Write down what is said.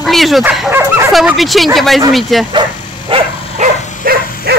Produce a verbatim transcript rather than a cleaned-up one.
Оближут. С собой печеньки возьмите.